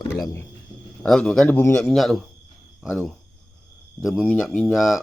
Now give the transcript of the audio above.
Dalam ni. Nampak tu kan dia berminyak-minyak tu. Ha tu. Dia berminyak-minyak.